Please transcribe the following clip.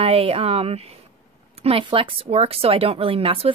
My flex works, so I don't really mess with